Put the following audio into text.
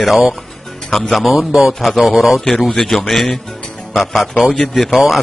عراق همزمان با تظاهرات روز جمعه و فتوای دفاع.